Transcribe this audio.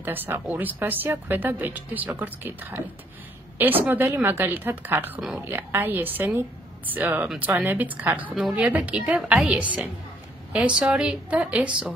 და საყურის ფასია, ქვედა ბეჭდის, როგორც გითხარით. ეს მოდელი მაგალითად ქარხნულია. აი ესენი მწვანეებიც ქარხნულია და კიდევ აი ესენი. ეს ორი და ეს ორი.